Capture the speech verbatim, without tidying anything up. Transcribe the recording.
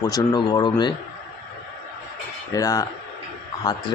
প্রচণ্ড গরমে এরা হাতড়ে।